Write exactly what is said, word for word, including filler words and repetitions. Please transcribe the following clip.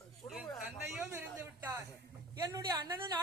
என் தந்தையும் இருந்து விட்டார். என்னுடைய அண்ணனும்.